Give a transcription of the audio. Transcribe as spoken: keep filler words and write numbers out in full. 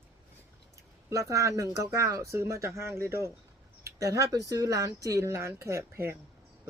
ราคาหนึ่งเก้าเก้าซื้อมาจากห้างลิโด แต่ถ้าไปซื้อร้านจีนร้านแขกแพง